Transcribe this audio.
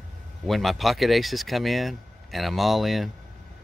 When my pocket aces come in and I'm all in,